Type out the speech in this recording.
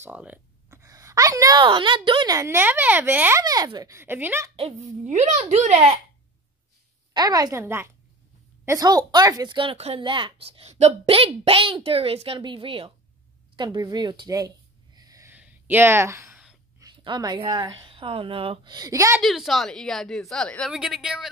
Solid. I know, I'm not doing that. Never, ever, ever, ever. If you don't do that, everybody's gonna die. This whole earth is gonna collapse. The Big Bang Theory is gonna be real. It's gonna be real today. Yeah. Oh my god. I don't know. You gotta do the solid. You gotta do the solid. Let me get rid.